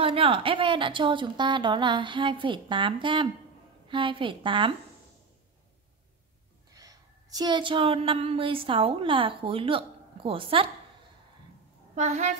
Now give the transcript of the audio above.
Nhỏ Fe đã cho chúng ta đó là 2,8 gam, 2,8 chia cho 56 là khối lượng của sắt. Và 2.